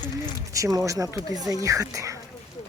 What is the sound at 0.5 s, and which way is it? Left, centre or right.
Speech, right.